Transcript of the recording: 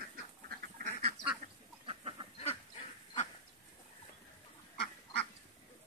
(no speech)